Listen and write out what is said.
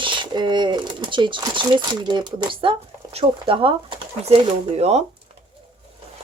İçme suyuyla yapılırsa çok daha güzel oluyor.